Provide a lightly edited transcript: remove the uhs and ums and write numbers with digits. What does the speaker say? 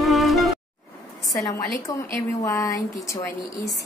Assalamualaikum everyone, Teacher Wani is